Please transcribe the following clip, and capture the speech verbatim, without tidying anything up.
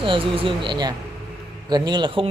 Du dương nhẹ nhàng, gần như là không.